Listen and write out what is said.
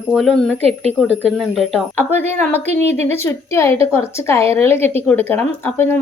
പോലെ ഒന്ന് കെട്ടി കൊടുക്കുന്നുണ്ട് കേട്ടോ. അപ്പോൾ ഇത് നമുക്കിനി ഇതിന്റെ ചുറ്റുമായിട്ട് കുറച്ച് കയറുകൾ കെട്ടി കൊടുക്കണം. അപ്പോൾ.